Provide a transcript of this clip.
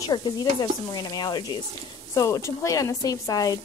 Sure, because he does have some random allergies. So to play it on the safe side,